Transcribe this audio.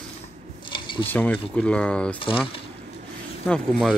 Cu ce am mai făcut la asta? N-am făcut mare.